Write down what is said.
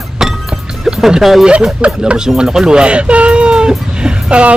Padayo. Labas yung ano ko, luwa ko.